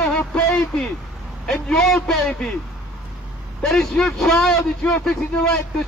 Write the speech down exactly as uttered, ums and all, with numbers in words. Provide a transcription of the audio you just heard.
Her baby and your baby. That is your child that you are fixing your life. The